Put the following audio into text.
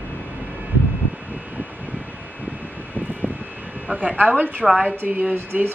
Okay, I will try to use this